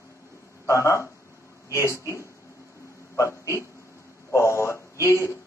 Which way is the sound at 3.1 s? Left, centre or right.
Left.